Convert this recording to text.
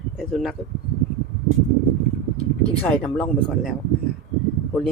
แต่สุนัข ที่ไทยนำร่องไปก่อนแล้วนะคะ